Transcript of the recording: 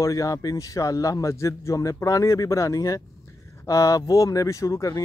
और यहाँ पे इंशाअल्लाह मस्जिद जो हमने पुरानी अभी बनानी है वो हमने अभी शुरू करनी है।